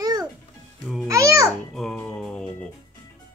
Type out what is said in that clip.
Oh.